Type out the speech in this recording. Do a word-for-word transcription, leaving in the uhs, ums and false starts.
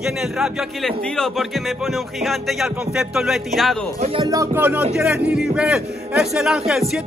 Y en el rap yo aquí les tiro porque me pone un gigante y al concepto lo he tirado. Oye, loco, no tienes ni nivel. Es el Ángel siete.